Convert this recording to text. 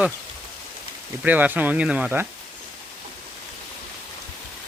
ఇప్పుడే వర్షం వంగిందన్నమాట.